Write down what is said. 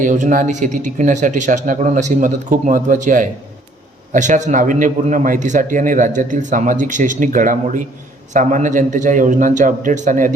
योजना आणि शेती टिकविण्यासाठी शासनाकडून अशी मदत खूप महत्त्वाची आहे. अशाच नाविन्यपूर्ण माहितीसाठी आणि राज्यातील सामाजिक, शैक्षणिक घडामोडी, सामान्य जनतेच्या योजनांच्या अपडेट्स आणि अधिक.